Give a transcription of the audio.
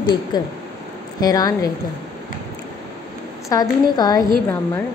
देखकर हैरान रह गया। साधु ने कहा, हे ब्राह्मण,